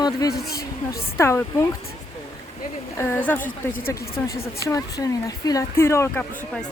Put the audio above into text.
Odwiedzić nasz stały punkt. Zawsze tutaj dzieciaki chcą się zatrzymać, przynajmniej na chwilę. Tyrolka, proszę Państwa.